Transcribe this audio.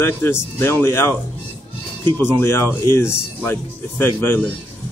Inzektors, they only out, people's only out is like Effect Veiler.